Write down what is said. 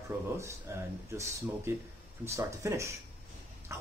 Provost and just smoke it from start to finish.